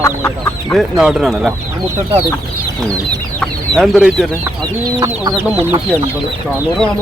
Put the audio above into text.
ഇത് നാടനാണല്ലേ? മുട്ടട്ട് അടിക്കും. അതെന്ത് റേറ്റ് വരുന്നത്? അത് ഒരെണ്ണം 380, 400.